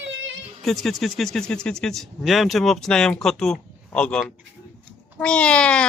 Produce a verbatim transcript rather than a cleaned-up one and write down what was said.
Kić, kić, kić, kić, kić, kić, kić, kić. Nie wiem, czemu obcinają kotu ogon.